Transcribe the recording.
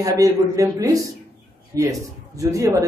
Have your good name, please? Yes. যদি এবারে।